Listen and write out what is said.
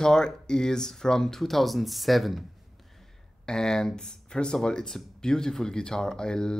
Guitar is from 2007, and first of all, it's a beautiful guitar. I